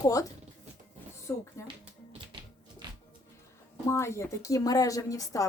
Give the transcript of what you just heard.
Код, сукня. Має такі мережевні вставки.